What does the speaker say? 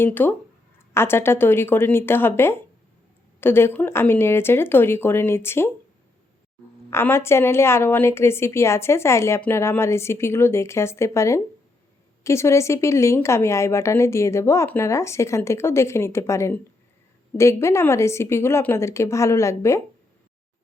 কিন্তু আচারটা তৈরি করে নিতে হবে। তো দেখুন, আমি নেড়ে চেড়ে তৈরি করে নিচ্ছি। আমার চ্যানেলে আরও অনেক রেসিপি আছে, চাইলে আপনারা আমার রেসিপিগুলো দেখে আসতে পারেন। কিছু রেসিপির লিঙ্ক আমি আই বাটনে দিয়ে দেবো, আপনারা সেখান থেকেও দেখে নিতে পারেন। দেখবেন আমার রেসিপিগুলো আপনাদেরকে ভালো লাগবে।